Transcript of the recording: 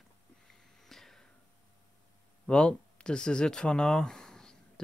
Well, this is it for now.